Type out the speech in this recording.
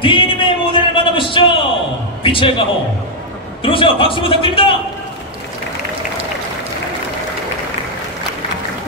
디님의 무대를 만나보시죠. 빛의 가호. 들어오세요. 박수 부탁드립니다.